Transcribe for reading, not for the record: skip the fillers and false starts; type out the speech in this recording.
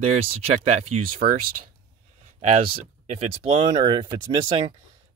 There is to check that fuse first, as if it's blown or if it's missing.